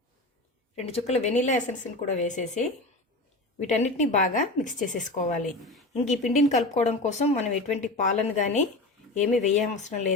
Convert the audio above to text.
2 చుక్కల వెనీలా ఎసెన్స్ని కూడా వేసేసి వీటన్నిటిని బాగా మిక్స్ చేసేసుకోవాలి. ఇంక ఈ పిండిని కలుపుకోవడం కోసం మనం ఎటువంటి పాలను కానీ ఏమీ వేయవసరం లేదు.